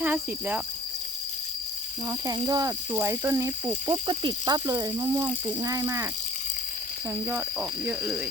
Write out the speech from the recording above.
50แล้ว เนาะแทงยอดสวยต้นนี้ปลูกปุ๊บก็ติดปั๊บเลยมะม่วงปลูกง่ายมาก แทงยอดออกเยอะเลย